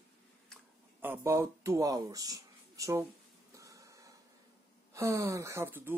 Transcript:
About 2 hours. So I'll have to do